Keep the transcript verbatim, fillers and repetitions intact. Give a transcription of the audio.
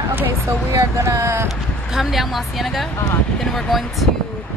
Okay, so we are gonna come down La Cienega, Uh-huh. Then we're going to